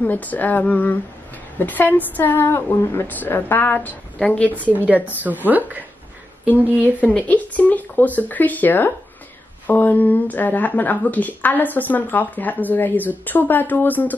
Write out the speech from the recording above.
Mit Fenster und mit Bad. Dann geht's hier wieder zurück in die, finde ich, ziemlich große Küche. Und da hat man auch wirklich alles, was man braucht. Wir hatten sogar hier so Tupperdosen.